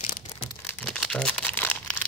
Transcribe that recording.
Ось так.